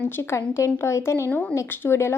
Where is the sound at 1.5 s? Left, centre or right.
Left.